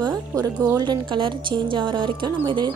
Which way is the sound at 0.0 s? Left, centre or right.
Centre.